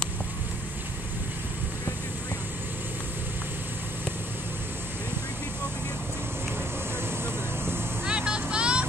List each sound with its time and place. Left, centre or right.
8.1 s vehicle: centre